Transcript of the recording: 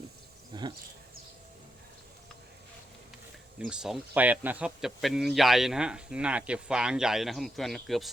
นะฮะ128นะครับ จะเป็นใหญ่นะฮะหน้าเก็บฟางใหญ่นะครับเพื่อนเกือบ